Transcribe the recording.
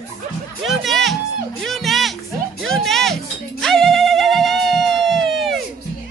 You next. You next. You next. Ay, ay, ay, ay, ay, ay.